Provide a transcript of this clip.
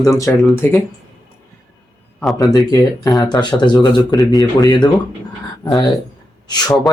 Channel থেকে আপনাদেরকে তার সাথে যোগাযোগ করে বিয়ে করিয়ে দেব। সবাই।